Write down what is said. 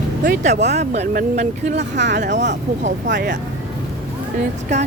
เฮ้ย แต่ว่าเหมือนมันขึ้นราคาแล้วอะภูเขาไฟอะ อันนี้